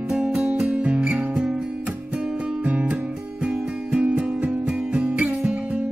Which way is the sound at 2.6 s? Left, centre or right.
Right.